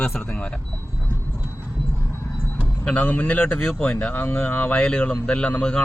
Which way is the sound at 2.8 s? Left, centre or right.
Left.